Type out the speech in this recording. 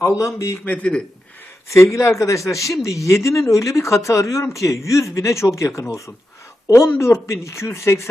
Allah'ın bir hikmetidir. Sevgili arkadaşlar, şimdi 7'nin öyle bir katı arıyorum ki 100 bine çok yakın olsun. 14.280.